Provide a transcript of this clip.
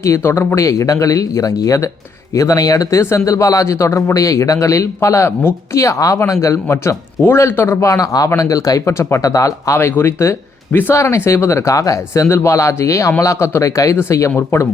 தொடர்புடைய இடங்களில் இறங்கியது. இதனையடுத்து செந்தில் பாலாஜி தொடர்புடைய இடங்களில் பல முக்கிய ஆவணங்கள் மற்றும் ஊழல் தொடர்பான ஆவணங்கள் கைப்பற்றப்பட்டதால் அவை குறித்து விசாரணை செய்வதற்காக செந்தில் பாலாஜியை அமலாக்கத்துறை கைது செய்ய முற்படும்.